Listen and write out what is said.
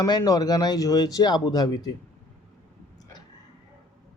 Organise হয়েছে আবুধাবিতে।